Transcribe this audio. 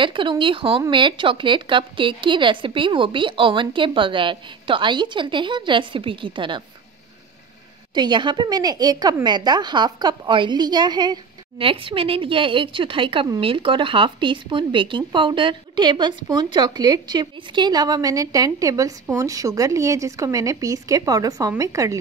Share करूंगी home made chocolate cup cake की recipe, वो भी ओवन के बगैर। तो आइए चलते हैं रेसिपी की तरफ। तो यहाँ पे मैंने 1 कप मैदा, half cup oil लिया है। नेक्स्ट मैंने लिया है 1/4 कप मिल्क और half teaspoon baking powder, 2 tablespoon chocolate chip. इसके अलावा मैंने 10 table spoon sugar लिए, जिसको मैंने पीस के पाउडर फॉर्म में कर लिया।